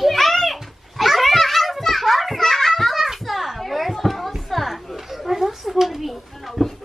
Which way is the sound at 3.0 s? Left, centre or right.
Centre.